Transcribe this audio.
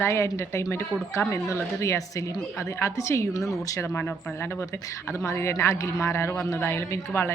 എന്റർടൈൻമെൻറ്റ് കൊടുക്കാം എന്നുള്ളത് റിയാസ് സലീം അത് ചെയ്യുമെന്ന് 100% ഉറപ്പാണ്. അല്ലാണ്ട് വെറുതെ അതുമാതിരി തന്നെ അഖിൽ മാരാർ വന്നതായാലും എനിക്ക് വളരെ.